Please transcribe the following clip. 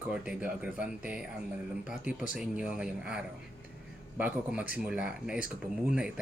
Ortega Agravante ang manulumpati po sa inyo ngayong araw. Bago ko magsimula, nais ko po muna.